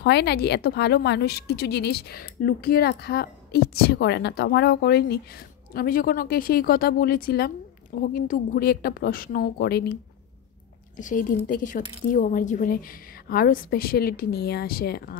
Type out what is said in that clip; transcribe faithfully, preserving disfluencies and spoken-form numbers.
হয় না যে এত ভালো মানুষ কিছু জিনিস লুকিয়ে রাখা ইচ্ছে করে না, তো আমারও করেনি। আমি যখন ওকে সেই কথা বলেছিলাম, ও কিন্তু ঘুরে একটা প্রশ্নও করেনি। সেই দিন থেকে সত্যিই ও আমার জীবনে আরও স্পেশালিটি নিয়ে আসে।